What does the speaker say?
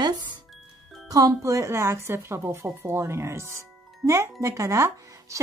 Completely acceptable for foreigners. ね。だから、